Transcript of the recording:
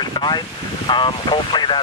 By. Hopefully that.